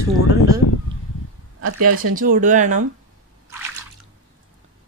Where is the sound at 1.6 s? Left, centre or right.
Right.